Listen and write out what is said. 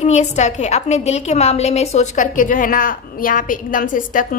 ये स्टक है अपने दिल के मामले में सोच करके जो है ना यहाँ पे एकदम से स्टक।